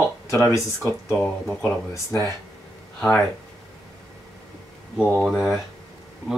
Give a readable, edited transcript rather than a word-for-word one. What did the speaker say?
トラビス・スコットのコラボですね。はい。もうね、も